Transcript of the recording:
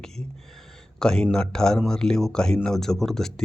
काहींना ठार मारले व काहींना जबरदस्ती.